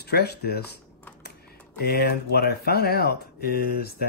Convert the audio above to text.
Stretch this, and what I found out is that